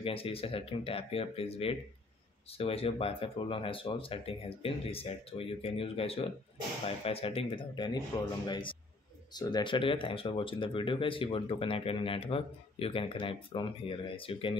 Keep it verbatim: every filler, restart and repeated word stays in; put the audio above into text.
You can see the setting, tap here, please wait. So guys, your Wi-Fi problem has solved, setting has been reset. So you can use guys your Wi-Fi setting without any problem guys. So that's it guys, thanks for watching the video guys. If you want to connect any network, you can connect from here guys. You can.